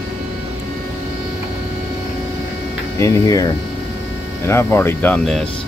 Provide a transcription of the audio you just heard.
In here, and I've already done this.